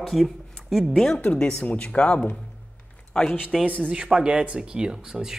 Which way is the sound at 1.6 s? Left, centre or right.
Left.